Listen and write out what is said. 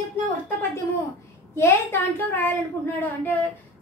చెప్తున్నా వృత్త పద్యము ఏ దాంట్లో రాయాలనుకుంటున్నాడో అంటే.